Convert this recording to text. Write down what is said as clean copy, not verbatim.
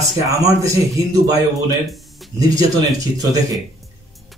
আজকে আমার দেশে হিন্দু ভাই বোনের নির্যাতনের চিত্র দেখে।